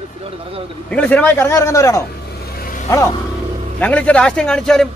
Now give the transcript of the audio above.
നിങ്ങൾ സ്ഥിരമായി കറങ്ങാറിറങ്ങുന്നവരാണോ? ആണോ? ഞങ്ങൾ ഇച്ചിരി രാഷ്ട്രീയം കാണിച്ചാലും.